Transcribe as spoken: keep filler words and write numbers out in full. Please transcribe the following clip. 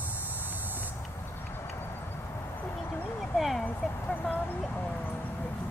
What are you doing with that? Is that for mommy? Oh,